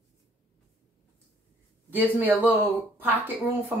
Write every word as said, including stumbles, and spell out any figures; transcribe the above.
Gives me a little pocket room for